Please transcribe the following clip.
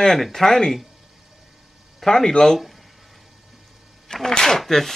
And the tiny, tiny low. Oh, fuck that.